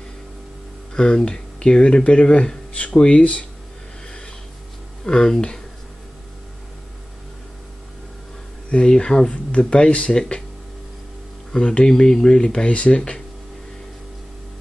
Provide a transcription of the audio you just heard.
And give it a bit of a squeeze, and there you have the basic, and I do mean really basic,